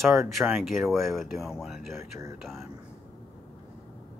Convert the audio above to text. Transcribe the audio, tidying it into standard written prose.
It's hard to try and get away with doing one injector at a time.